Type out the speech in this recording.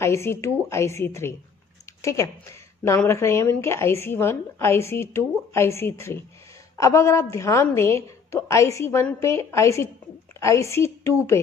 IC2, IC3। ठीक है, नाम रख रहे हैं हम इनके IC1, IC2, IC3। अब अगर आप ध्यान दें तो IC1 पे, IC2 पे।